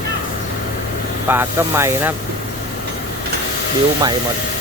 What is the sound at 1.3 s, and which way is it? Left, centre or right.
Speech, centre.